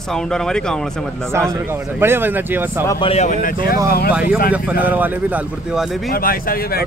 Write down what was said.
Sound और हमारी कांवड़ से मतलब साउंड और कांवड़ बढ़िया बजना चाहिए बस, साउंड बढ़िया बनना चाहिए। दोनों हम भाई है, मुजफ्फरनगर वाले भी, लालकुर्ती वाले भी। और भाई साहब ये।